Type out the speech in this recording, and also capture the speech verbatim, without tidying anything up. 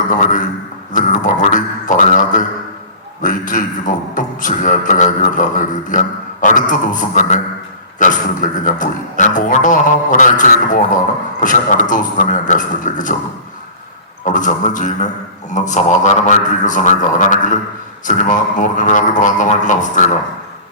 വരുന്നവരെയും ഇതിനൊരു മറുപടി പറയാതെ വെയിറ്റ് ചെയ്യിക്കുന്ന ഒട്ടും ശരിയായിട്ടുള്ള കാര്യമല്ലാതെ കരുതി ഞാൻ അടുത്ത ദിവസം തന്നെ കാശ്മീരിലേക്ക് ഞാൻ പോയി. ഞാൻ പോകേണ്ടതാണ്, ഒരാഴ്ച കഴിഞ്ഞ് പോകേണ്ടതാണ്. പക്ഷെ അടുത്ത ദിവസം തന്നെ ഞാൻ കാശ്മീരിലേക്ക് ചെന്നു. അവിടെ ചെന്ന് ജീനെ ഒന്ന് സമാധാനമായിട്ടിരിക്കുന്ന സമയത്ത്, അവനാണെങ്കിൽ സിനിമ എന്ന് പറഞ്ഞ വേറൊരു ഭ്രാന്തമായിട്ടുള്ള അവസ്ഥയിലാണ്.